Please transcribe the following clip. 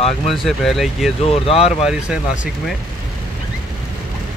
आगमन से पहले ये जोरदार बारिश है नासिक में।